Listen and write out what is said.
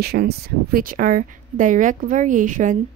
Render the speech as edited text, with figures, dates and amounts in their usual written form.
Which are direct variation,